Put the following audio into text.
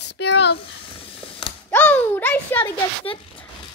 Spear off. Oh, nice shot against it.